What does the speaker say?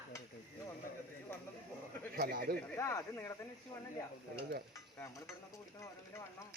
അല്ല, അത് അല്ല, അത് നീളത്തിന് വെച്ച് വണ്ണില്ല. അല്ലല്ല. നമ്മളിവിടുന്നൊക്കെ പിടിക്കണ ഓരോന്നിന്റെ വണ്ണം.